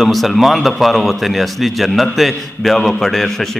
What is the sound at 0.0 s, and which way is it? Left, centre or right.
A man's voice, centre.